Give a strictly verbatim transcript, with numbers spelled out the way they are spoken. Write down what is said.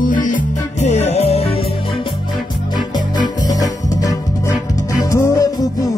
Ture.